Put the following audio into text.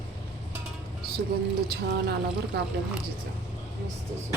सुगंध छान आला बरं का आपल्या भाजीचा, मस्त.